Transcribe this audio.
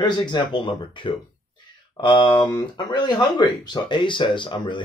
Here's example number 2. I'm really hungry. So A says, I'm really